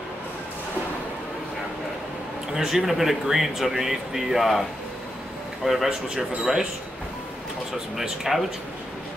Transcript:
And there's even a bit of greens underneath the other vegetables here for the rice. Also have some nice cabbage.